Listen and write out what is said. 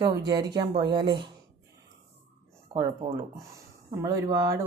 വിചാരിക്കാൻ പോയാലേ കുഴപ്പമുള്ളൂ. നമ്മളൊരുപാട്.